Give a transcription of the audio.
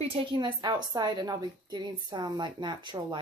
Be taking this outside and I'll be getting some like natural light.